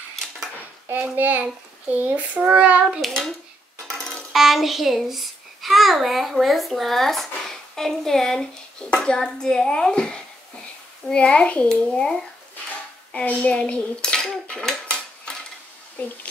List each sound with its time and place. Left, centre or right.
1.1 s a child's voice: right
3.0 s a child's voice: centre
4.3 s a child's voice: centre
13.1 s dishes: left